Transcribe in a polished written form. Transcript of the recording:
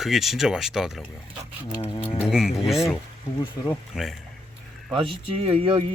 그게 진짜 맛있다 하더라고요. 묵으면 묵을수록. 묵을수록 네. 맛있지.